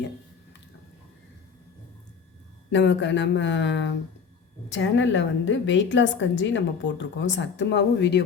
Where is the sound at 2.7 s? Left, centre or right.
Left.